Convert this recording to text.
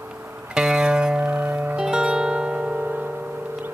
(no speech)